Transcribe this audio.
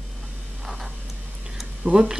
Repli.